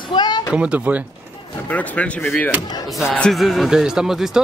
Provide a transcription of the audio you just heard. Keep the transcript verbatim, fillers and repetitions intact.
¿Cómo te fue? La peor experiencia de mi vida. O sea... Sí, sí, sí. Ok, ¿estamos listos?